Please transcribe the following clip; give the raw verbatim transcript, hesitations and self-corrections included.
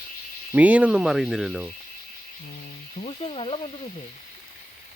മീനൊന്നും മറിയുന്നില്ലല്ലോ. സൂക്ഷിച്ച്, വെള്ളം പൊന്തുന്നില്ലേ?